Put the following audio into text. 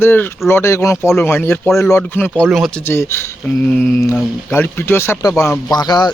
লটে কোনো প্রবলেম হয়নি। এর পরের লটগুলো প্রবলেম হচ্ছে যে গাড়ির পিটিও শ্যাফটটা বাঁকা।